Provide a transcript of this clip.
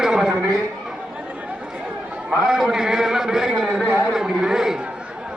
தம்பி. மாடுபிடி வீரர்லாம் பேருங்கள் யாரு பிடிக்குது?